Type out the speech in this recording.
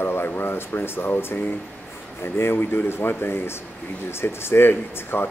To like run sprints the whole team. And then we do this one thing is you just hit the stairs, you call.